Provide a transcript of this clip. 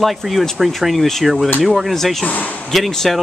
Like for you in spring training this year with a new organization, getting settled?